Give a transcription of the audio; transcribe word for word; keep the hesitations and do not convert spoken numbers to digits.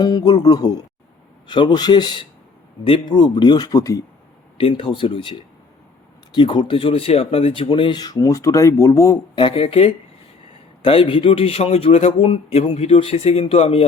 মঙ্গল গ্রহ, সর্বশেষ দেবগুরু বৃহস্পতি টেন্থ হাউসে রয়েছে। কি ঘটতে চলেছে আপনাদের জীবনে সমস্তটাই বলবো একে একে, তাই ভিডিওটির সঙ্গে জুড়ে থাকুন। এবং ভিডিওর শেষে কিন্তু আমি।